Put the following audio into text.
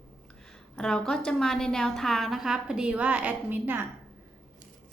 เราก็จะมาในแนวทางนะคะพอดีว่าแอดมินอะ